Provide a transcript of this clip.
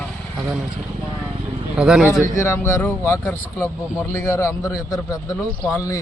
ప్రధాని విజయరామ్ గారు, walkers club Murali గారు, అందరూ ఇతర పెద్దలు, కాలనీ.